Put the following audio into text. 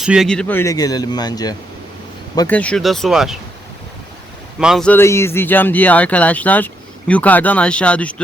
Suya girip öyle gelelim bence. Bakın şurada su var. Manzarayı izleyeceğim diye arkadaşlar yukarıdan aşağı düştüm.